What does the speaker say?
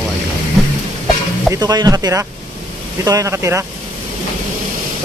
Dito kayo nakatira? Dito kayo nakatira?